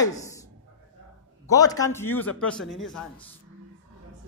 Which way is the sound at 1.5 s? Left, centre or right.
Centre.